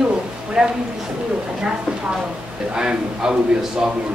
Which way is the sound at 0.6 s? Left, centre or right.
Centre.